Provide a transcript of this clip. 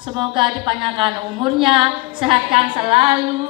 Semoga dipanjangkan umurnya, sehatkan selalu.